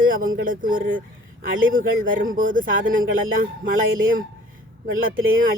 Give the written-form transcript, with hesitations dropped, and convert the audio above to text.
அவங்களுக்கு ஒரு அழிவுகள் வரும்போது சாதனங்களெல்லாம் மழையிலையும் வெள்ளத்துலேயும்.